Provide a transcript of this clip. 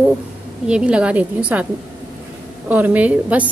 ये भी लगा देती हूँ साथ में। और मैं बस।